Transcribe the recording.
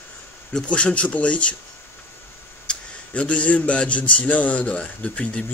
Le prochain Triple H. Et en deuxième, bah, John Cena, hein, depuis le début.